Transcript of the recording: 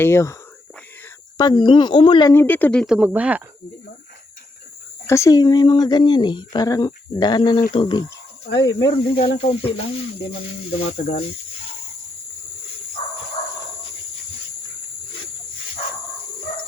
Ayo. Pag umulan, hindi to dito magbaha. Hindi man. Kasi may mga ganyan eh. Parang daanan ng tubig. Ay, meron din kaya lang kaunti lang. Hindi man dumatagal.